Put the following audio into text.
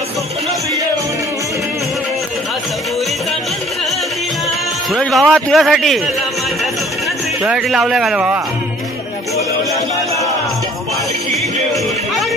सूरज भावा, तुझ्यासाठी लावल्या का भावा.